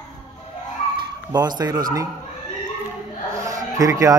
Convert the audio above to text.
बहुत सही रोशनी। फिर क्या।